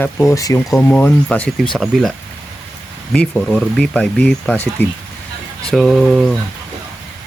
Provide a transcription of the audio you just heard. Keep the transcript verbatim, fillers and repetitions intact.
Tapos yung common positive sa kabila, B four or B five, B positive. So,